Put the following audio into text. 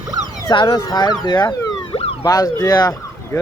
চারো সাইড দেয়া বাঁশ দেয়া।